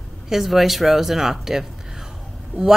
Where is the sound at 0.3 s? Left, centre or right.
Centre.